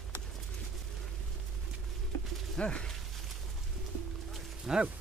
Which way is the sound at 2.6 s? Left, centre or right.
Centre.